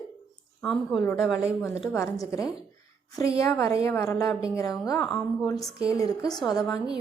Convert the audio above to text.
ஆம்ஹோலோட வளைவு வந்துட்டு வரைஞ்சிக்கிறேன். ஃப்ரீயாக வரைய வரலை அப்படிங்கிறவங்க ஆம்ஹோல் ஸ்கேல் இருக்குது. ஸோ அதை வாங்கி